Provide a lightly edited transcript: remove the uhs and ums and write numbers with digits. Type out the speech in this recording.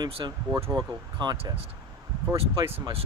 Williamson Oratorical Contest. First place in my